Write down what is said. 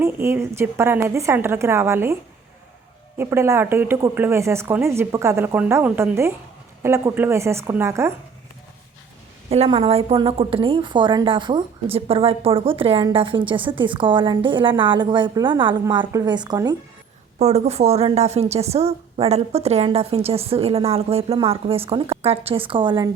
ఈ జిప్పర్ అనేది సెంటర్కి రావాలి. ఇప్పుడు ఇలా అటు ఇటు కుట్లు వేసేసుకొని జిప్పు కదలకుండా ఉంటుంది. ఇలా కుట్లు వేసేసుకున్నాక ఇలా మన వైపు ఉన్న కుట్టుని 4.5, జిప్పర్ వైపు పొడుగు 3.5 ఇంచెస్ తీసుకోవాలండి. ఇలా నాలుగు వైపులా 4 మార్కులు వేసుకొని పొడుగు 4.5 ఇంచెస్, వెడల్పు 3.5 ఇంచెస్ ఇలా నాలుగు వైపులా మార్కు వేసుకొని కట్ చేసుకోవాలండి.